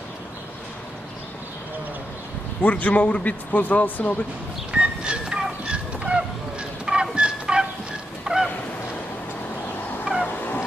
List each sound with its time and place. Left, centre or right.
2.6 s a man's voice: left
4.7 s fowl: centre
6.9 s a sound: centre
8.3 s goose: centre
10.2 s fowl: left